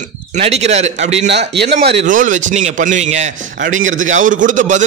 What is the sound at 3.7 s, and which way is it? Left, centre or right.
Speech, right.